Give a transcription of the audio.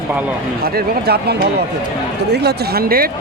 ভালো। হাটের ব্যাপার জাতমান ভালো আছে। তবে এগুলো হচ্ছে 100।